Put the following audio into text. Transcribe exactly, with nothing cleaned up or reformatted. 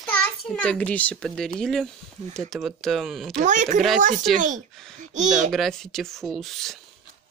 Это Грише подарили. Вот это вот эм, как Мой это, граффити. Крестный. И... Да, Gravity Falls.